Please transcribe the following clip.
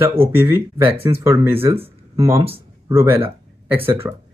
The OPV vaccines for measles, mumps, rubella, etc.